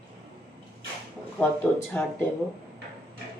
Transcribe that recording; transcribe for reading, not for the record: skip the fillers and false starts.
ঘরদোর ঝাড় দেবো।